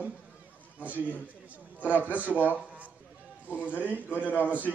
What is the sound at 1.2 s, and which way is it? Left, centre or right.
A man's voice, right.